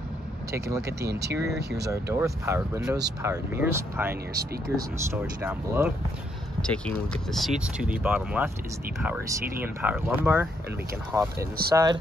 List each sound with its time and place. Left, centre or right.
0.5 s speech: centre
1.0 s speech: right
1.9 s speech: centre
6.6 s speech: centre
9.6 s speech: centre